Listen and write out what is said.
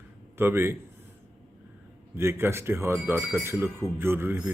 তবে যে কাজটি হওয়ার দরকার ছিল খুব জরুরি।